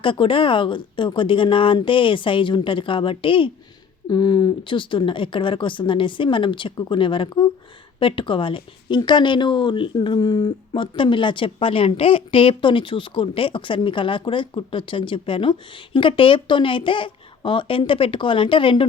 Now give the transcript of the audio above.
అక్క కూడా కొద్దిగా నా అంతే సైజు ఉంటుంది కాబట్టి చూస్తున్నా ఎక్కడి వరకు వస్తుందనేసి మనం చెక్కుకునే వరకు పెట్టుకోవాలి. ఇంకా నేను మొత్తం ఇలా చెప్పాలి అంటే టేప్తోని చూసుకుంటే ఒకసారి మీకు అలా కూడా కుట్టొచ్చు అని చెప్పాను. ఇంకా టేప్తోని అయితే ఎంత పెట్టుకోవాలంటే 2.